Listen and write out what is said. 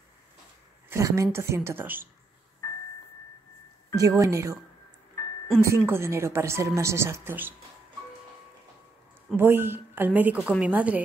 Fragmento 102. Llegó enero, un 5 de enero para ser más exactos. Voy al médico con mi madre.